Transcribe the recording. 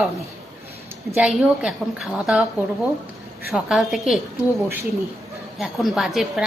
নেই। যাই হোক, এখন খাওয়া দাওয়া করব। সকাল থেকে একটুও বসিনি, এখন বাজে প্রায়।